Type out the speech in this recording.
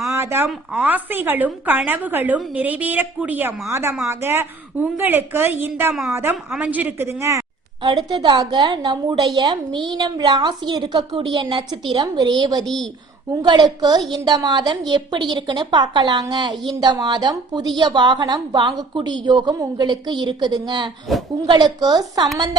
மாதம் ஆசைகளும் கனவுகளும் நிறைவேறக்கூடிய மாதமாக உங்களுக்கு இந்த மாதம் அமைஞ்சிருக்குதுங்க. அடுத்ததாக நம்முடைய மீனம் ராசியில் இருக்கக்கூடிய நட்சத்திரம் ரேவதி. உங்களுக்கு இந்த மாதம் எப்படி இருக்குன்னு பார்க்கலாங்க. இந்த மாதம் புதிய வாகனம் வாங்கக்கூடிய யோகம் உங்களுக்கு இருக்குதுங்க. உங்களுக்கு சம்பந்த